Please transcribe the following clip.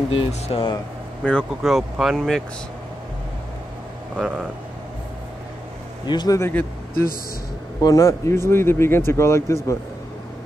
This Miracle-Gro pond mix. Usually they get this, well, not usually they begin to grow like this, but